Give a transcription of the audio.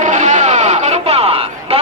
கருப்பா.